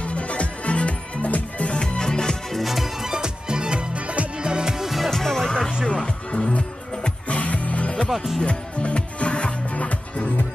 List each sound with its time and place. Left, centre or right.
0.0 s music: left
2.5 s music: centre
3.1 s music: centre
4.5 s music: centre
4.8 s music: centre
5.1 s music: centre
5.9 s music: left
6.5 s music: left